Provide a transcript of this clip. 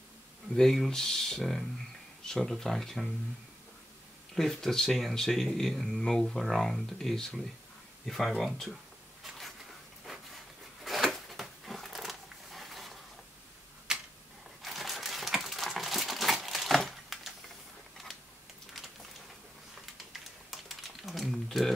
Wheels so that I can lift the CNC and move around easily if I want to. And